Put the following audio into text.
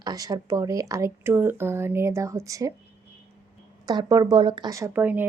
আসার পরে আরেকটু নেড়ে দেওয়া হচ্ছে। তারপর বলক আসার পরে নেড়ে।